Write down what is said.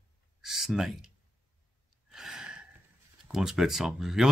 Sny. Kom ons bid saam.